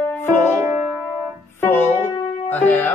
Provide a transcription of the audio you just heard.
Full, full, a half.